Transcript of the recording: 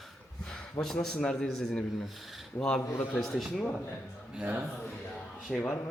Maçı nasıl, nerede izlediğini bilmiyorum. Oha abi, burada PlayStation mı var? He. Şey var mı?